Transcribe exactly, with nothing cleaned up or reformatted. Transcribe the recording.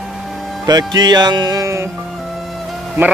Bagi yang